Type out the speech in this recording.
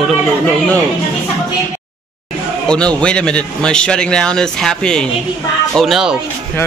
No, no, no, no. Oh no, wait a minute. My shutting down is happening. Oh no.